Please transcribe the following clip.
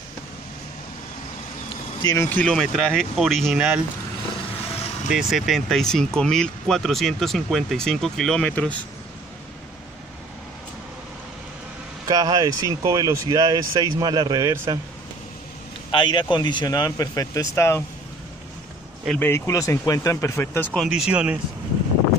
Tiene un kilometraje original de 75.455 kilómetros. Caja de 5 velocidades, 6 más la reversa. Aire acondicionado en perfecto estado. El vehículo se encuentra en perfectas condiciones.